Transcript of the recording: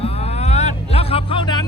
แล้วขับเข้าดัน